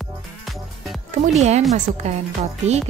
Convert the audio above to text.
Kemudian masukkan roti ke